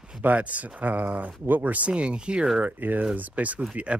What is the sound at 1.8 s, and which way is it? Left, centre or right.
Speech, right.